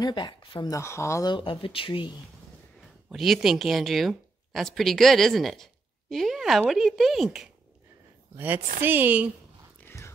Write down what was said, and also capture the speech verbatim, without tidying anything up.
Her back from the hollow of a tree. What do you think, Andrew? That's pretty good, isn't it? Yeah, what do you think? Let's see.